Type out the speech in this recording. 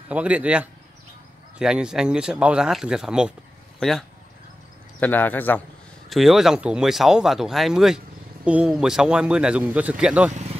Các bác cứ điện cho em thì anh sẽ báo giá từng sản phẩm một nhá. Đây là các dòng, chủ yếu là dòng tủ 16 và tủ 20, U16 U20 là dùng cho sự kiện thôi.